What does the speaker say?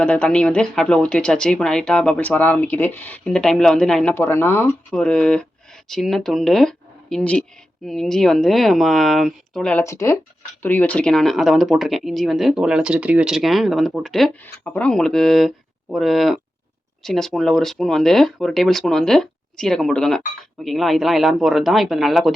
அந்த தண்ணி வந்து அடுப்பில் ஊற்றி வச்சாச்சு. இப்போ லைட்டாக பபிள்ஸ் வர ஆரம்பிக்குது. இந்த டைமில் வந்து நான் என்ன போடுறேன்னா, ஒரு சின்ன துண்டு இஞ்சியை வந்து நம்ம தோலை இழைச்சிட்டு துருவி வச்சுருக்கேன் நான். அதை வந்து போட்டிருக்கேன். இஞ்சி வந்து தோலை இழைச்சிட்டு துருவி வச்சுருக்கேன். அதை வந்து போட்டுட்டு அப்புறம் உங்களுக்கு ஒரு சின்ன ஸ்பூனில் ஒரு ஸ்பூன் வந்து ஒரு டேபிள் ஸ்பூன் வந்து சீரகம் போட்டுக்கோங்க. ஓகேங்களா? இதெல்லாம் எல்லோரும் போடுறது தான். இப்போ நல்லா.